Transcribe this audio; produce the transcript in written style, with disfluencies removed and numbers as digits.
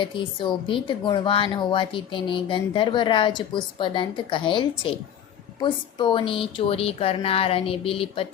શોભિત ગુણવાન હોવાથી તેને ગંધર્વરાજ પુષ્પદંત કહેલ છે. પુષ્પોની ચોરી કરનાર અને બીલીપત્ર.